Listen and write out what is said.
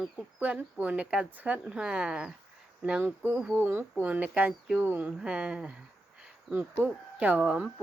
Cú ꞌpươn pun ꞌnị căn suốt ꞌhua. Nẳng cú hung pun ꞌnị căn chung ꞌhua. Cú chỏ.